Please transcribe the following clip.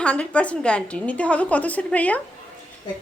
100% guarantee. নিতে হবে কত সেট ভাইয়া?